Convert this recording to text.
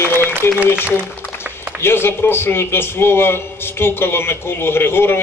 Валентиновичу. Я запрошую до слова Стукало Миколу Григоровича.